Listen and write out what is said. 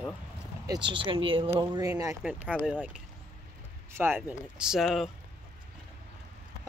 It's just going to be a little reenactment, probably like 5 minutes. So.